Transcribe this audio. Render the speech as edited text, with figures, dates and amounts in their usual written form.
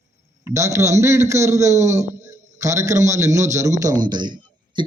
Doctor Ambedkar కార్యక్రమాలు ఎన్నో జరుగుతూ ఉంటాయి.